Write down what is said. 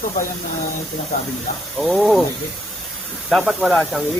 Ito ba yung sinasabi nila? Oo. Dapat wala siyang leak.